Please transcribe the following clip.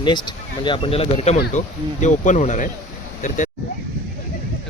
Nest म्हणजे आपण ज्याला घरटं म्हणतो ते ओपन होणार आहे. तर त्या.